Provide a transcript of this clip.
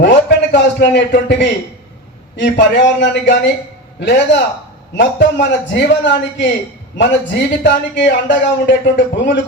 Open కాస్ట్లు అనేటువంటివి ఈ పర్యావరణానికి కానీ లేదా మొత్తం మన జీవనానికి, మన జీవితానికి అండగా ఉండేటువంటి భూములు.